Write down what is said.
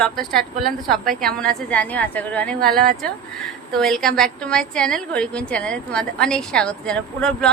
ব্লগটা স্টার্ট করলাম। তো সবাই কেমন আছে জানিও, আশা করি অনেক ভালো আছো। তো welcome back to my channel Gori Queen চ্যানেলে তোমাদের অনেক স্বাগত জানাই। পুরো ব্লগ।